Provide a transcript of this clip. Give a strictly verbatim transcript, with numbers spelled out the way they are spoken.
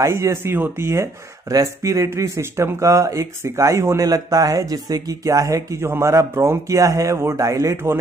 जैसी होती है, रेस्पिरेटरी सिस्टम का एक सिकाई होने लगता है, जिससे कि क्या है कि जो हमारा ब्रोंकिया है वो डायलेट होने।